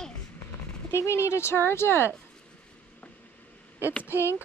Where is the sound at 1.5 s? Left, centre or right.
Left.